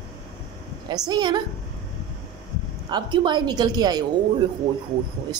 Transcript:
ऐसा ही है ना? आप क्यों बाहर निकल के आए? ओए होए होए होए।